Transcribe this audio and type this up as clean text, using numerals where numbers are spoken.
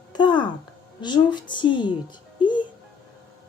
Так, жовтіють і